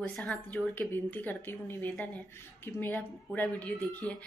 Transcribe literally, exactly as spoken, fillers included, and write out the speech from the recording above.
हाथ जोड़ के विनती करती हूँ, निवेदन है कि मेरा पूरा वीडियो देखिए।